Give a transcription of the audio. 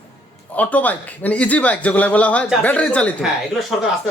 Auto bike, মানে easy bike যেগুলো বলা হয়, ব্যাটারি চালিত। হ্যাঁ, এগুলো সরকার আস্তে।